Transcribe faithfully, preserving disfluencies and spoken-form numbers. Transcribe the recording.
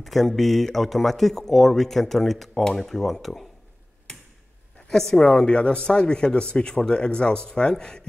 It can be automatic or we can turn it on if we want to. And similar on the other side, we have the switch for the exhaust fan.